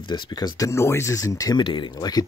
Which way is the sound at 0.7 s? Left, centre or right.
Left.